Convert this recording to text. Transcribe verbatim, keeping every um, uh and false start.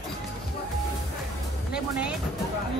Lemonade.